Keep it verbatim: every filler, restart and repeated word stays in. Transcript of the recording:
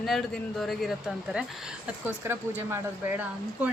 ಹನ್ನೆರಡು ದಿನದವರೆಗೆ ಇರುತ್ತೆ ಅಂತಾರೆ. ಅದಕ್ಕೋಸ್ಕರ ಪೂಜೆ ಮಾಡೋದು ಬೇಡ ಅಂದ್ಕೊಂಡು.